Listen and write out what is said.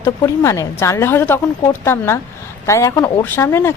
এত পরিমাণে, জানলে হয়তো তখন করতাম না। তাই এখন ওর সামনে না।